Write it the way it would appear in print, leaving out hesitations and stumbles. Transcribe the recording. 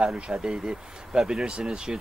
تهلکه‌ده ایدی و بیلیرسینیز کی،